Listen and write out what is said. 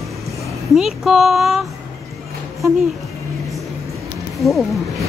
Miko! Come here. Oo.